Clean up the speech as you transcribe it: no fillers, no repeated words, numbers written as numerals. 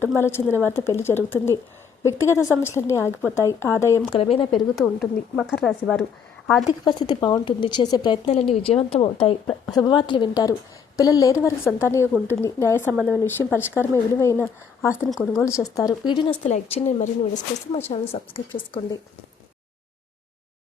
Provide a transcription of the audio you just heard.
కుటుంబాలకు చెందిన వారితో పెళ్లి జరుగుతుంది. వ్యక్తిగత సమస్యలన్నీ ఆగిపోతాయి. ఆదాయం క్రమేణా పెరుగుతూ ఉంటుంది. మకర రాశి వారు ఆర్థిక పరిస్థితి బాగుంటుంది. చేసే ప్రయత్నాలన్నీ విజయవంతం అవుతాయి. శుభవార్తలు వింటారు. పిల్లలు లేని వారికి సంతానయోగం ఉంటుంది. న్యాయ సంబంధమైన విషయం పరిష్కారమే విలువైన ఆస్తిని కొనుగోలు చేస్తారు. వీడియో నచ్చితే లైక్ చేయండి. మరిన్ని వీడియోస్ కోసం మా ఛానల్ సబ్స్క్రైబ్ చేసుకోండి.